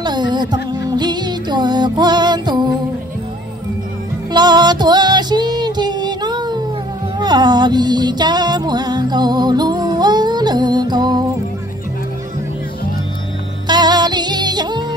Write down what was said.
Lờ tông lý chùa quan tù lo tua xin thì nó vì cha muôn cầu lúa lờ cầu.